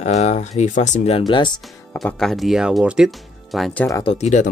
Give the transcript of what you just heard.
FIFA 19, apakah dia worth it, lancar atau tidak.